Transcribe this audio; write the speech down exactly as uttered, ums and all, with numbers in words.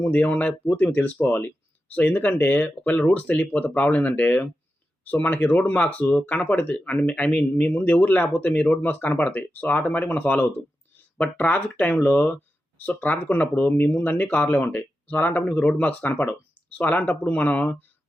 ముందు ఏమున్నాయో పూర్తిగా తెలుసుకోవాలి. సో ఎందుకంటే ఒకవేళ రూట్స్ తెలియకపోతే ప్రాబ్లం ఏంటంటే, సో మనకి రోడ్ మార్క్స్ కనపడితే, and I mean మీ ముందు ఎవరు లేకపోతే మీ రోడ్ మార్క్స్ కనపడతాయి. సో ఆటోమేటిక్ మనం ఫాలో అవుతాం. బట్ ట్రాఫిక్ టైంలో, సో ట్రాఫిక్ ఉన్నప్పుడు మీ ముందు అన్ని కార్లే ఉంటాయి. సో అలాంటప్పుడు మీకు రోడ్ మార్క్స్ కనపడవు. సో అలాంటప్పుడు మనం.